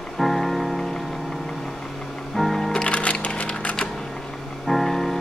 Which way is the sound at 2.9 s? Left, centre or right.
Left.